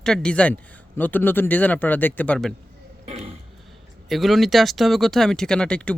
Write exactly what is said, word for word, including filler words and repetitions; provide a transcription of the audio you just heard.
Design, নতুন নতুন design আপনারা দেখতে পারবেন। এগুলো নিতে আসতে হবে কোথায়, আমি ঠিকানাটা একটু।